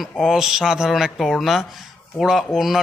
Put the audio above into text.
অসাধারণ একটা ওড়না, পোড়া ওড়না।